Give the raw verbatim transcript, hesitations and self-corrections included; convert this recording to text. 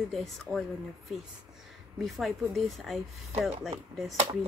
There's oil on your face. Before I put this, I felt like there's really.